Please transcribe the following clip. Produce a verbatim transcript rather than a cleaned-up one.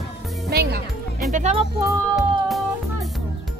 Venga, empezamos por Marco.